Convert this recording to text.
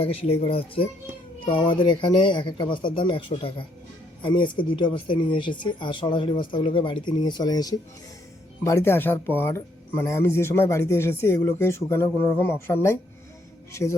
সেলাই করা হচ্ছে। তো আমাদের এখানে এক একটা বস্তার দাম 100 টাকা। আমি আজকে দুটো বস্তা নিয়ে এসেছি আর সরাসরি বস্তাগুলোকে বাড়িতে নিয়ে চলে এসেছি। বাড়িতে আসার পর মানে আমি যে সময় বাড়িতে এসেছি এগুলোকে শুকানোর কোনো রকম অপশান নাই, সেজন্য।